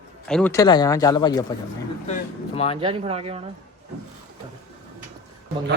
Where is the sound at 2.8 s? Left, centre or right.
Centre.